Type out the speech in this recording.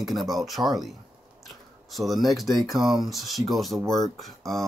Thinking about Charlie. So the next day comes, she goes to work.